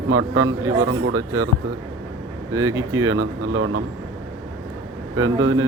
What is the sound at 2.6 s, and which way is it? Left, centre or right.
Speech, right.